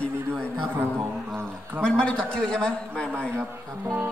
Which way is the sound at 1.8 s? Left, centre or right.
Centre.